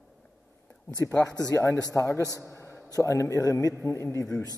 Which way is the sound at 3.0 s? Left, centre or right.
Left.